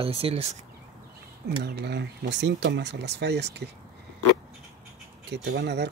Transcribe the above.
Decirles los síntomas o las fallas que te van a dar.